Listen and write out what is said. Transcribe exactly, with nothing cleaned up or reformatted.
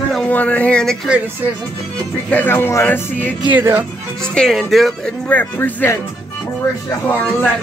I don't want to hear any criticism because I want to see you get up, stand up, and represent Marisha Harlett.